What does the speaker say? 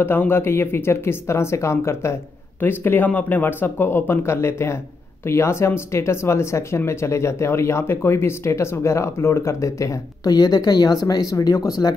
बताऊंगा कि ये फीचर किस तरह से काम करता है। तो इसके लिए हम अपने व्हाट्सएप को ओपन कर लेते हैं। तो यहाँ से हम स्टेटस वाले सेक्शन में चले जाते हैं और यहाँ पे कोई भी स्टेटस वगैरह अपलोड कर देते हैं। तो ये देखें, यहाँ से मैं इस वीडियो को सिलेक्ट।